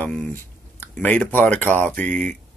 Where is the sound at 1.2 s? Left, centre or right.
Left.